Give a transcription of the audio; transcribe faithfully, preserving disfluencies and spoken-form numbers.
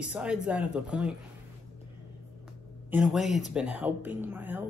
Besides that of the point, in a way, it's been helping my health.